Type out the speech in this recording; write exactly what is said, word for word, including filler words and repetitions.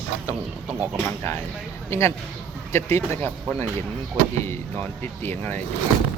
ต้องต้องออกกำลังกายไม่งั้น จะติดนะครับ เพราะนั่นเห็นคนที่นอนติดเตียงอะไรใช่ไหม